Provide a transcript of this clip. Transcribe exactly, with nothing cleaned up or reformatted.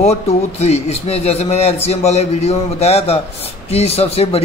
Four to three. इसमें जैसे मैंने L C M वाले वीडियो में बताया था कि सबसे बड़ी।